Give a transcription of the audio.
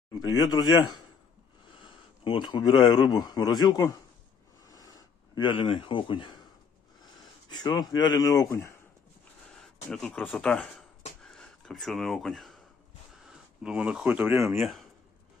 Привет, друзья! Вот, убираю рыбу в морозилку. Вяленый окунь. Еще вяленый окунь. И тут красота. Копченый окунь. Думаю, на какое-то время мне.